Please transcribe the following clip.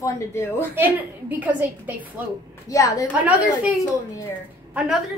Fun to do. And because they float. Yeah, they like float in the air. Another